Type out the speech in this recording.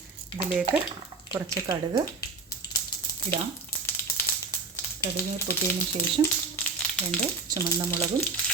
ഇതിലേക്ക് കുറച്ച് കടുക് ഇടാം. കടുക് പൊട്ടിയതിന് ശേഷം 2 ചുമന്ന മുളകും.